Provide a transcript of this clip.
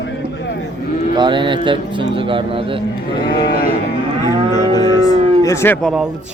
Qara inəkdə 3-cü qarnadır. 24-ə deyirəm. 24-ə deyirsən. Erkək balalı.